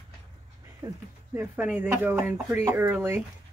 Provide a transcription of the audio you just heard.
They're funny, they go in pretty early.